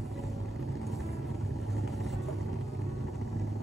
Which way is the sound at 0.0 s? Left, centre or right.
Centre.